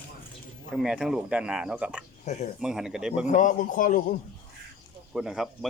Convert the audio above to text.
ทั้งแม่ทั้งลูกด้านหน้าเนาะครับ มึงหันก็ได้เบิ่ง คอมึงคอลูกมึง คุณนะครับ